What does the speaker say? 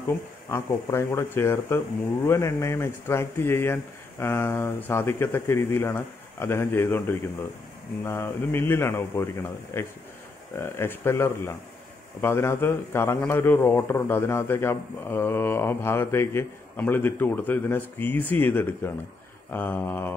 ആ കൊപ്രയും കൂടെ ചേർത്ത് മുഴുവൻ എണ്ണയും എക്സ്ട്രാക്റ്റ് ചെയ്യാൻ സാധിക്കത്തക്ക രീതിയിലാണ് അദ്ദേഹം ചെയ്തുകൊണ്ടിരിക്കുന്നത്. ഇത് മില്ലിലാണ് പോയിരിക്കുന്നത്, എക്സ്പെല്ലറിലാണ്. അപ്പോൾ അതിനകത്ത് കറങ്ങണ ഒരു റോട്ടറുണ്ട്. അതിനകത്തേക്ക് ആ ഭാഗത്തേക്ക് നമ്മളിതിട്ട് കൊടുത്ത് ഇതിനെ സ്ക്വീസ് ചെയ്തെടുക്കുകയാണ്.